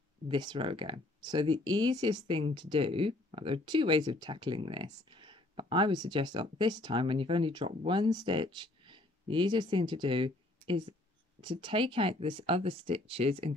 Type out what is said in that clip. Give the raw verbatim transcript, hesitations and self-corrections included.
this row again. So the easiest thing to do, well, there are two ways of tackling this, but I would suggest at this time when you've only dropped one stitch, the easiest thing to do is to take out this other stitches and